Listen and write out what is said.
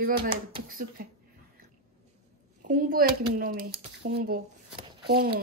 이거는 복습해. 공부해 김로미. 공부. 공.